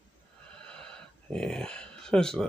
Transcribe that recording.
Yeah, it's not.